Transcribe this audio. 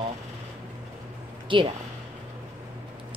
Get out.